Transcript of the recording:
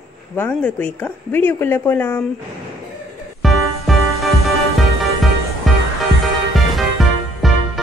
வாங்க குயிக்காக வீடியோக்குள்ளே போகலாம்.